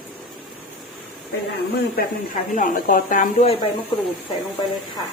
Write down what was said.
ไปล้างมือแป๊บหนึ่งค่ะพี่น้องแล้วก็ตามด้วยใบมะกรูดใส่ลงไปเลยค่ะ